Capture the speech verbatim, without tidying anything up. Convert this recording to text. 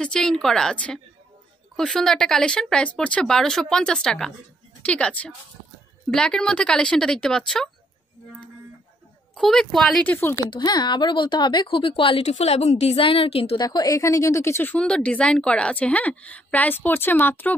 Chain করা আছে। খুব সুন্দর একটা কালেকশন, প্রাইস পড়ছে বারোশো পঞ্চাশ টাকা। ঠিক আছে, ব্ল্যাকের মধ্যে কালেকশনটা দেখতে পাচ্ছ, খুবই কোয়ালিটিফুল কিন্তু, হ্যাঁ আবারও বলতে হবে খুবই কোয়ালিটিফুল এবং ডিজাইনার কিন্তু। দেখো এখানে কিন্তু কিছু সুন্দর ডিজাইন করা আছে, হ্যাঁ প্রাইস পড়ছে মাত্র।